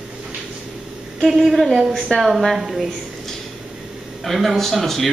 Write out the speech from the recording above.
¿Qué libro le ha gustado más, Luis? A mí me gustan los libros.